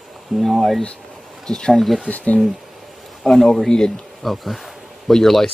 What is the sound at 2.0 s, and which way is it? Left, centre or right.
Speech, left.